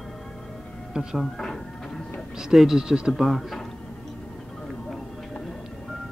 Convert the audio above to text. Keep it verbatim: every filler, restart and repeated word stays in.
That's all. Stage is just a box.